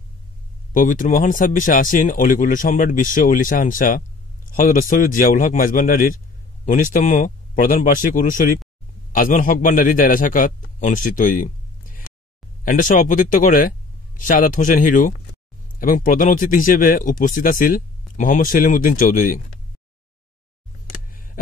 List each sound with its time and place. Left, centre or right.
0.7 s speech: left
12.6 s speech: left